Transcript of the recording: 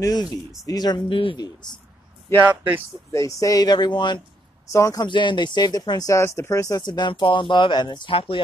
Movies. These are movies. Yep, they save everyone. Someone comes in, they save the princess. The princess and them fall in love, and it's happily